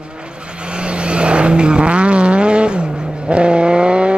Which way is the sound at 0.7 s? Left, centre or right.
Right.